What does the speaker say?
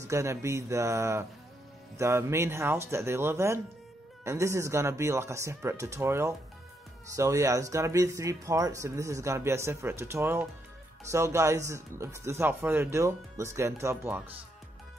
Gonna be the main house that they live in, and this is gonna be like a separate tutorial. So yeah, it's gonna be 3 parts, and this is gonna be a separate tutorial. So guys, without further ado, let's get into the blocks.